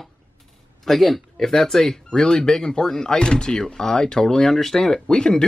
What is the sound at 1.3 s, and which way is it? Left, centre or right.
Speech, centre.